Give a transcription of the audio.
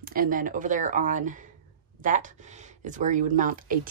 And then over there on that is where you would mount a